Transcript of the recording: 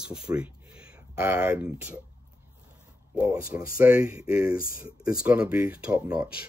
For free. And what I was going to say is it's going to be top notch.